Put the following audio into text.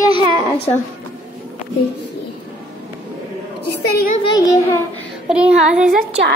है ऐसा, देखिए जिस तरीके से ये है। और यहाँ से ऐसा चार।